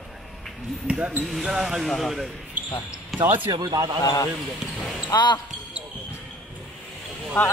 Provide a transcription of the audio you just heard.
唔得唔得啦，係佢哋就一次入去打打打咁就。啊！啊！